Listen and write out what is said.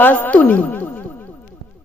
Vastu.